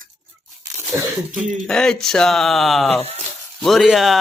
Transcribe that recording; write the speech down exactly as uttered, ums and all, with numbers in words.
এই চাও, বঢ়িয়া।